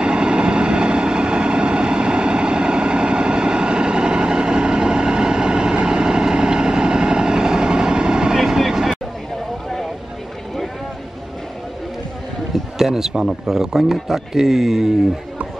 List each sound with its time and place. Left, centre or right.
0.0 s vehicle: right
12.7 s speech: centre